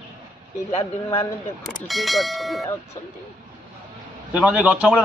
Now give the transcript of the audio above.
ପିଲାଦିନୁ ଆମେ ଦେଖୁଛୁ ସେଇ ଗଛ ମୂଳେ ଅଛନ୍ତି। ସେ କ'ଣ ସେ ଗଛ ମୂଳେ?